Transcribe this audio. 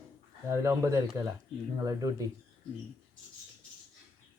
രാവിലെ 9:30-ക്കല്ലേ നിങ്ങളെ ഡ്യൂട്ടി?